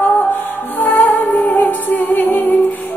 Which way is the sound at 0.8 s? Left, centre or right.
Left.